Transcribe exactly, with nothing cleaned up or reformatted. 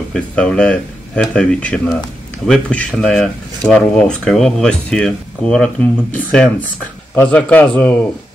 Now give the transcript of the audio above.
Представляет эта ветчина, выпущенная в Орловской области, город Мценск. По заказу.